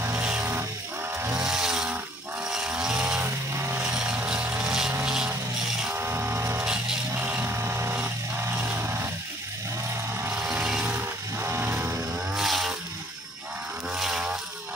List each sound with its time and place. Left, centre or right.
0.1 s music: centre
1.3 s chainsaw: centre
2.4 s vehicle: centre
3.5 s vehicle: right
3.8 s vehicle: centre
5.9 s music: right
6.6 s music: centre
7.2 s a sound: centre
7.4 s vehicle: right
8.7 s a sound: right
10.3 s music: centre
10.9 s music: right
12.4 s chainsaw: centre
13.9 s a sound: centre